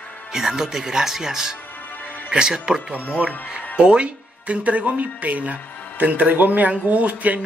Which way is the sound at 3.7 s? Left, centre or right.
Right.